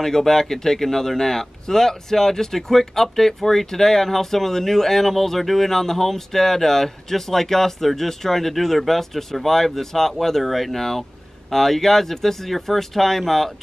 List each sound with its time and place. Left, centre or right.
0.0 s speech: centre